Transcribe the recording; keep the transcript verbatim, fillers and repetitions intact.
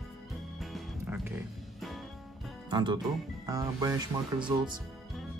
Okay. AnTuTu uh, benchmark results.